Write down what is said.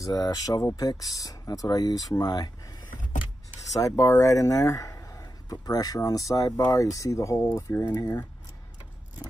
Shovel picks, that's what I use for my sidebar right in there. Put pressure on the sidebar. You see the hole if you're in here.